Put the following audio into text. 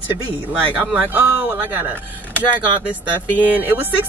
to be. Like, I'm like, oh, well, I gotta drag all this stuff in. It was 6